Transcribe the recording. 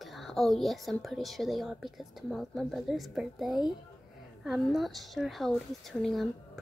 Oh yes, I'm pretty sure they are because tomorrow's my brother's birthday. I'm not sure how old he's turning. I'm